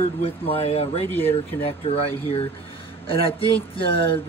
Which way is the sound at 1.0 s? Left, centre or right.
Centre.